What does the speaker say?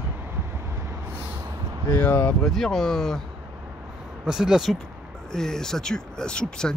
Et à vrai dire, c'est de la soupe. Et ça tue. La soupe, ça